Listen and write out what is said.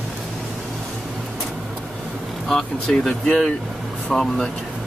I can see the view from the